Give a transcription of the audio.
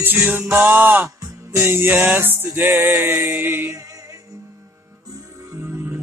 You more than yesterday.